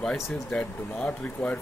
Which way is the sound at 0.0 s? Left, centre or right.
Centre.